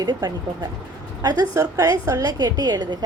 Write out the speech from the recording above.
பண்ணிக்கோங்க. அடுத்து சொற்களை சொல்ல கேட்டு எழுதுக.